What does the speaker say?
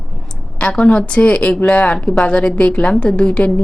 এখন হচ্ছে এগুলা আর কি বাজারে দেখলাম, তো দুইটা।